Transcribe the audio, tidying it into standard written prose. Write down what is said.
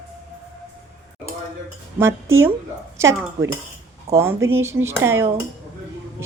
മത്തിയും ചക്കക്കുരു കോമ്പിനേഷൻ ഇഷ്ടമായോ?